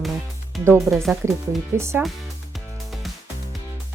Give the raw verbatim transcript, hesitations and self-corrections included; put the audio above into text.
Добре закріпитися.